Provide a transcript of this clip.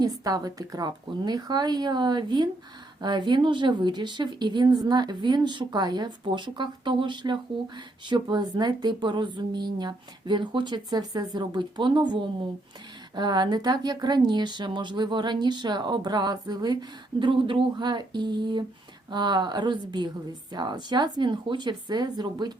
Ставити крапку. Нехай він уже вирішив і він шукає в пошуках того шляху, щоб знайти порозуміння. Він хоче це все зробити по-новому. Не так, як раніше. Можливо, раніше образили друг друга і розбіглися. Зараз він хоче все зробити.